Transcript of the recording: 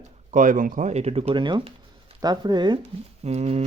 ক এবং খ, এটা একটু করে নিও। তারপরে।